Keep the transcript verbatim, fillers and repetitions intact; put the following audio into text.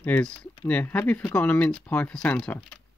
Is, yeah, have you forgotten a mince pie for Santa?